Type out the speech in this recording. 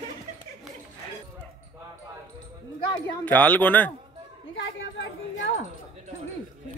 क्या हाल कौन है?